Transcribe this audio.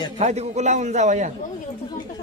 हळदी कुकू लावून जावा या.